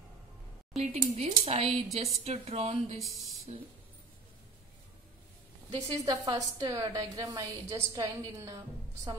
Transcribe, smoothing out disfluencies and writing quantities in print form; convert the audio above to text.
Completing this, I just drawn this. This is the first diagram I just trained in some.